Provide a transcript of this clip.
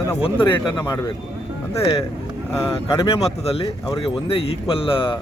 ಒಂದು ರೇಟನ್ನು ಮಾಡಬೇಕು. ಅಂದರೆ ಕಡಿಮೆ ಮೊತ್ತದಲ್ಲಿ ಅವರಿಗೆ ಒಂದೇ ಈಕ್ವಲ್.